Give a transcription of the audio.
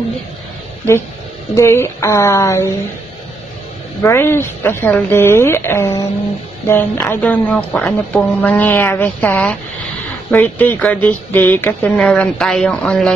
This day ay very special day, and then I don't know kung ano pong mangyayari sa birthday ko this day kasi meron tayong online.